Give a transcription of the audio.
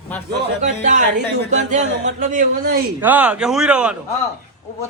તો કે તારી દુકાન છે એનો મતલબ એવો નહીં. હા, કે હુઈ રહેવાનું. હા, ઉભો.